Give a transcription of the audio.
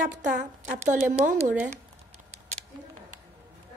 Από το λαιμό μου, ρε.